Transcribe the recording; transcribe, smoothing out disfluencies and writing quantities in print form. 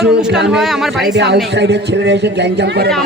অনুষ্ঠান হয় আমার বাড়ির সামনে। আউটসাইডের ছেলেরা এসে গ্যাঞ্জাম করে।